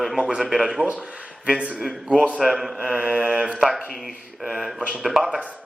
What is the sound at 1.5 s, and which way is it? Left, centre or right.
Mantra, right.